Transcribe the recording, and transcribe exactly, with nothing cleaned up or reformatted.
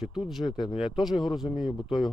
Тут жити. Ну, я теж його розумію, бо то його.